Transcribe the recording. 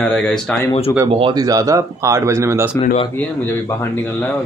आ रहा है guys, time हो चुका है बहुत ही ज़्यादा, 8 बजने में 10 मिनट बाकी है। मुझे अभी बाहर निकलना है और।